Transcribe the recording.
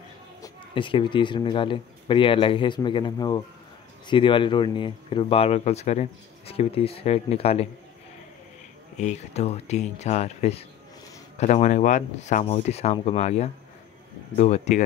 इसके भी 30 रिप निकाले, पर ये अलग है, इसमें क्या नाम है वो सीधे वाली रोड नहीं है। फिर बार बार कर्ल्स करें, इसके भी 30 सेट निकाले, 1 2 3 4। फिर ख़त्म होने के बाद शाम होती, शाम को मैं आ गया दो बत्ती कर।